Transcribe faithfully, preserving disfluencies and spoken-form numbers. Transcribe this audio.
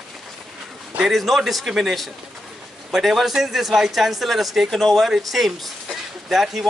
There is no discrimination. But ever since this Vice Chancellor has taken over, it seems that he